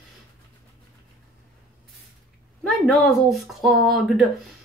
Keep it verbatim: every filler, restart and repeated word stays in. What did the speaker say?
My nozzle's clogged.